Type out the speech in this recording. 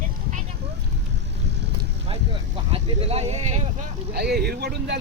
हात दे त्याला, ये. अरे हिरवडून जा.